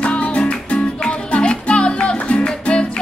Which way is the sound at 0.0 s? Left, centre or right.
Left.